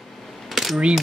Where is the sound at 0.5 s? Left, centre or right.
Centre.